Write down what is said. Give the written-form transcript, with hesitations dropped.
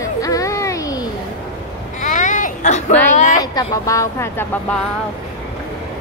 ไอ้ ไม่จับเบาๆค่ะจับเบาๆ